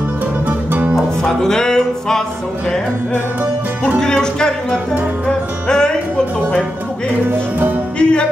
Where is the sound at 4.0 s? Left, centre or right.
Centre.